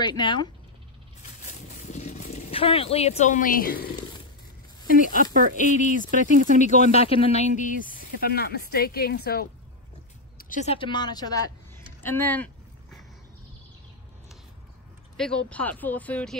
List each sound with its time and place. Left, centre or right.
0.0 s speech: centre
1.7 s a sound: left
5.1 s speech: right
5.6 s speech: left
6.3 s speech: right
6.6 s speech: left; by 12.4 s centre
15.1 s speech: centre